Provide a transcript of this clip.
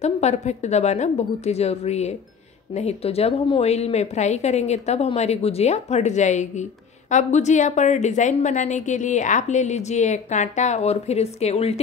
एकदम परफेक्ट दबाना बहुत ही ज़रूरी है, नहीं तो जब हम ऑयल में फ्राई करेंगे तब हमारी गुजिया फट जाएगी। अब गुजिया पर डिज़ाइन बनाने के लिए आप ले लीजिए एक कांटा और फिर इसके उल्टे।